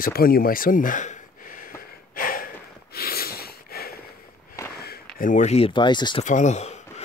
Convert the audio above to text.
Upon you my sunnah, and where he advised us to follow.